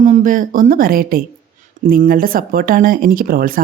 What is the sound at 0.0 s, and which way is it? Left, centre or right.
Speech, right.